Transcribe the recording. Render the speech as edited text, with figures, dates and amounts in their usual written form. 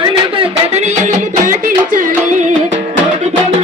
భద్రత నియమము పాటించాలి.